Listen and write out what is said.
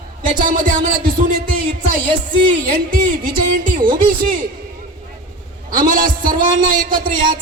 त्याच्यामध्ये आम्हाला दिसून येते इथचा SC, NT, VJNT, OBC, आम्हाला सर्वांना एकत्र याच.